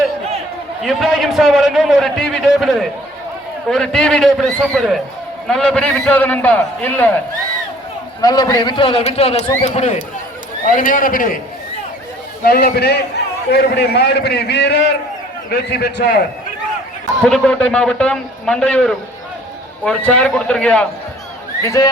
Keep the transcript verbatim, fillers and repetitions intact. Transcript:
Ibrahim sir வழங்கும் ஒரு TV table, ஒரு TV table. Super. நல்லபடி விட்டுறாத நண்பா. இல்ல, நல்லபடி விட்டுறாத, விட்டுறாத. சூப்பர் பிடி, அருமையான பிடி, நல்ல பிடி, ஒரு பிடி. மாடுபிடி வீரர் வெற்றி பெற்றார். புதுக்கோட்டை மாவட்டம் மண்டையூர். ஒரு சேர் கொடுத்துருங்கயா விஜய்.